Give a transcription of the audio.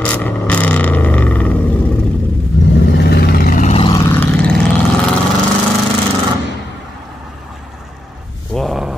와.